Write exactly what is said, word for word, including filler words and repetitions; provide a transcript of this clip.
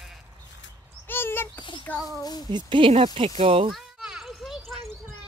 In the pickle. He's being a pickle.